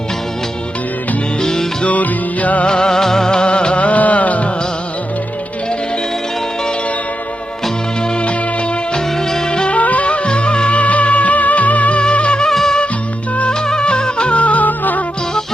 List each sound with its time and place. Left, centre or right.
1.4 s music: centre
1.8 s music: left
2.6 s music of bollywood: centre; by 4.4 s left
8.9 s music: centre
9.7 s music: left
12.5 s music: centre; by 15.0 s left